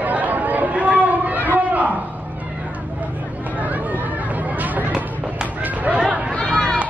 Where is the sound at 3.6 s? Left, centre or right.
Right.